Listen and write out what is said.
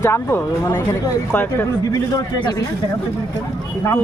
জানবো মানে এখানে কয়েকটা বিভিন্ন ধরনের কেক আছে, দেখান তো এগুলো। নাম।